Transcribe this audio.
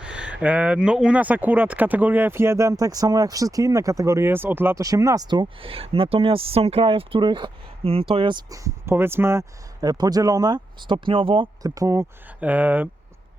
No u nas akurat kategoria F1, tak samo jak wszystkie inne kategorie, jest od lat 18, natomiast są kraje, w których to jest, powiedzmy, podzielone stopniowo, typu.